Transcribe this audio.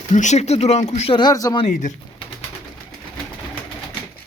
Yüksekte duran kuşlar her zaman iyidir.